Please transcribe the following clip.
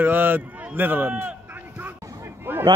Netherlands. Right.